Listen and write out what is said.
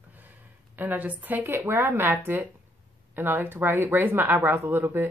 And I just take it where I mapped it, and I like to raise my eyebrows a little bit.